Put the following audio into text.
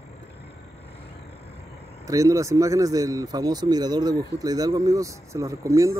Trayendo las imágenes del famoso mirador de Huejutla Hidalgo, amigos, se los recomiendo.